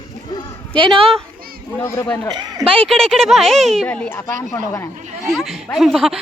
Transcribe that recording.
ಏನೋ? ಇನ್ನೊಬ್ರು ಬಂದ್ರು. ಬಾ ಈ ಕಡೆ, ಈ ಕಡೆ ಬಾ. ಏಯ್. ಅಲ್ಲಿ ಅಪ್ಪ ಅನ್ಕೊಂಡು ಹೋಗೋಣ. ಬಾ.